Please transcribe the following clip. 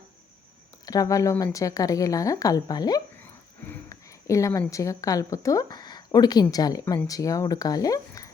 రవ్వలో మంచిగా కరిగేలాగా కలపాలి. ఇలా మంచిగా కలుపుతూ ఉడికించాలి, మంచిగా ఉడకాలి.